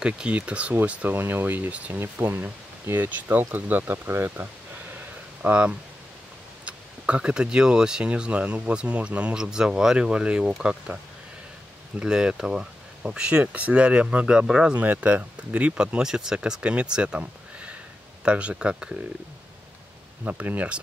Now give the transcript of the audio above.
Какие-то свойства у него есть, я не помню. Я читал когда-то про это. А как это делалось, я не знаю. Ну, возможно, может, заваривали его как-то для этого. Вообще, ксилярия многообразная, это гриб относится к аскомицетам. Так же, как, например,